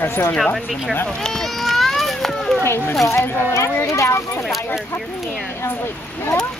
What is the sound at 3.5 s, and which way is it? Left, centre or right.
Speech, left.